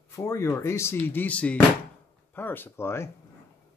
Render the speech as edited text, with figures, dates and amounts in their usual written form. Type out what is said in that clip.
For your AC-DC power supply,